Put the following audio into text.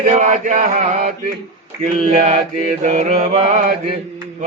देवाच्या हाती किल्ल्याचे दरवाजे.